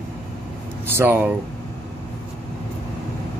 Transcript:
So.